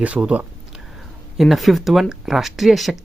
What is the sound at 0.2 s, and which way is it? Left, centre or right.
Speech, right.